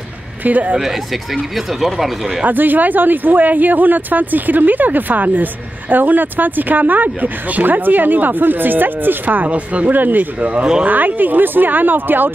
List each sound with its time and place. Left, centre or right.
0.4 s speech: right
0.7 s speech: centre
2.4 s speech: right
10.4 s speech: right
10.9 s speech: right